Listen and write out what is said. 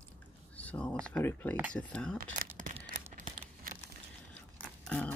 So I was very pleased with that.